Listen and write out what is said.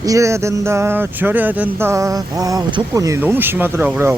이래야 된다 저래야 된다. 아, 조건이 너무 심하더라고요.